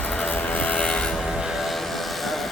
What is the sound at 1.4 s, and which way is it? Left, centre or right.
Vehicle, centre.